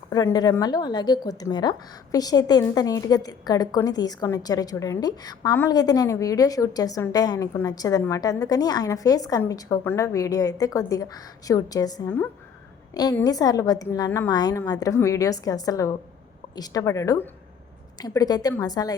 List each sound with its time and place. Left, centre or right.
0.1 s a woman's voice: centre